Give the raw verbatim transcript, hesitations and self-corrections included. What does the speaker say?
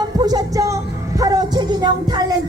보셨죠? 바로 최준용 탤런트.